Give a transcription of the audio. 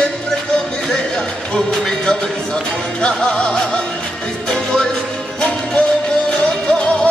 Siempre con mi idea, con mi cabeza hueca, y todo es un poco loco.